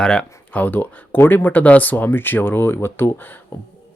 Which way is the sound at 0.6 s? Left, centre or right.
Left.